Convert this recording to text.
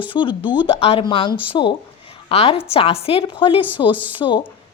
পশুর দুধ আর মাংস আর চাষের ফলে শস্য।